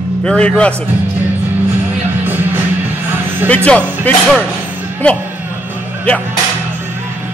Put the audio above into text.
Very aggressive. Big jump, big turn. Come on. Yeah.